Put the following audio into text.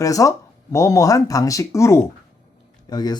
그래서 뭐뭐한 방식으로 여기에서.